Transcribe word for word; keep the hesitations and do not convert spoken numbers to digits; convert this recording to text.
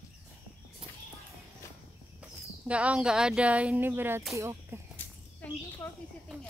Nggak, oh, nggak ada ini berarti oke. Thank you for visiting ya.